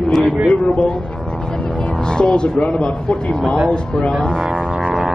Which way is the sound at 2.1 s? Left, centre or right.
Left.